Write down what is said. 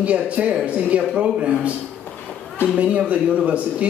India chairs, India programs in many of the universities.